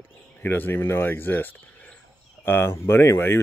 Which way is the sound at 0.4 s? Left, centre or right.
Left.